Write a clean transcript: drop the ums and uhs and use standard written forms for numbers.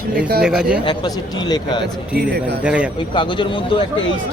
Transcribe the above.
H লেখা আছে। এক পাশে টি লেখা আছে। টি লেখা আছে, দেখা যাক। ওই কাগজের মধ্যেও একটা এইচ।